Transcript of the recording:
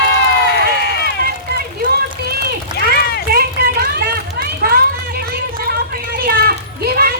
Fundamental duty as stated in the Constitution of India given.